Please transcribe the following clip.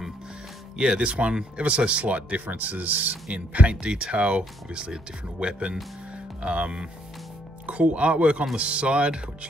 Yeah, this one, ever so slight differences in paint detail, obviously a different weapon. Cool artwork on the side, which